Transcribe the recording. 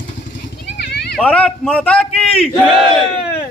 Bharat Mata key.